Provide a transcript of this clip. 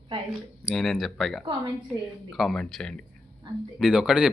Price. నేనేం చెప్పాగా? Comment చేయండి. కామెంట్ చేయండి. అంతే. ఇది ఒక్కటే.